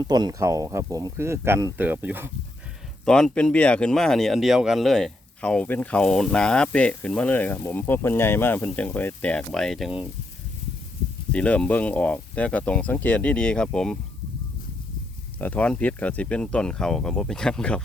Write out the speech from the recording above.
ต้นเข่าครับผมคือกันเติบอยู่ ตอนเป็นเบี้ยขึ้นมานี่อันเดียวกันเลย เข่าเป็นเข่าหนาเป๊ะขึ้นมาเลยครับผมพอเพิ่นใหญ่มากเพิ่นจังค่อยแตกใบจัง สิเริ่มเบิ่งออก แต่ก็ต้องสังเกตดีๆครับผม ถ้าถอนผิดก็สิเป็นต้นเข่าก็บ่เป็นหยังครับ